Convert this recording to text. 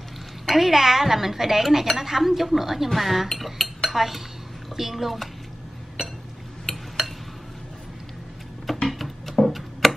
Đáng lý ra là mình phải để cái này cho nó thấm chút nữa, nhưng mà thôi chiên luôn.